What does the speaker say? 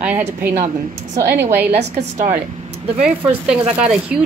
I had to pay nothing. So anyway, let's get started. The very first thing is I got a huge